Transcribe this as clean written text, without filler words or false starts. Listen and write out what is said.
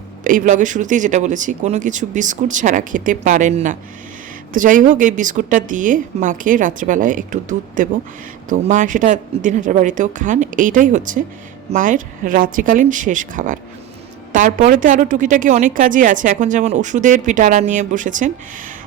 এই ব্লগের শুরুতেই যেটা বলেছি, কোনো কিছু বিস্কুট ছাড়া খেতে পারেন না। তো যাই হোক, এই বিস্কুটটা দিয়ে মাকে রাত্রিবেলায় একটু দুধ দেবো। তো মা সেটা দিনহাটার বাড়িতেও খান। এইটাই হচ্ছে মায়ের রাত্রিকালীন শেষ খাবার। তারপরেতে আরও টুকিটাকি অনেক কাজই আছে। এখন যেমন ওষুধের পিটারা নিয়ে বসেছেন।